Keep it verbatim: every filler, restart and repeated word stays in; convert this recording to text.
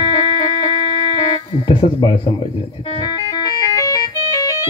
तसंच बाळ संभाजीराजेच.